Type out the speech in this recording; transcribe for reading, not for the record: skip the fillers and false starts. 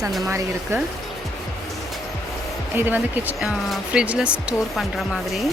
அந்த மாதிரி இருக்குது. இது வந்து ஃப்ரிட்ஜில் ஸ்டோர் பண்ணுற மாதிரி.